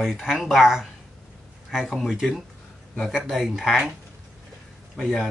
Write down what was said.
Tháng 3 2019 là cách đây một tháng. Bây giờ.